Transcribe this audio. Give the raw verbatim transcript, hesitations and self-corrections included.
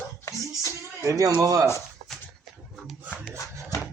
Bizimkisi benim Ne diyorsun baba?